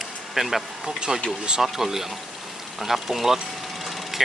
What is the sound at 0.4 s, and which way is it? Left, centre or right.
Speech, centre.